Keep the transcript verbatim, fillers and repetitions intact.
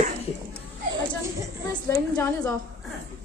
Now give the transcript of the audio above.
Ajan first line jani zo.